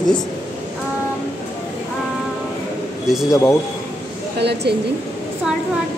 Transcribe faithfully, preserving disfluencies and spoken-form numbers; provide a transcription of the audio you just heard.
This? Um, uh, This is about color changing. Salt water.